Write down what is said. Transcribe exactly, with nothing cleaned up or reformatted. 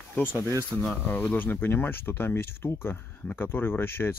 то, соответственно, вы должны понимать, что там есть втулка, на которой вращается.